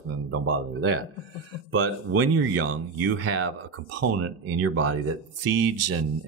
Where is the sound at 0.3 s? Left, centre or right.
Right.